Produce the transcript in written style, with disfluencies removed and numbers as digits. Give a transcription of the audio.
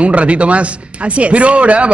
Un ratito más. Así es. Pero ahora.